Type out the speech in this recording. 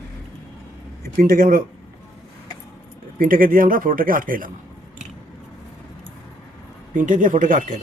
এই পিনটাকে দিয়ে আমরা ফটোটাকে আটকাইলাম, পিনটা দিয়ে ফটোকে আটকাইলাম।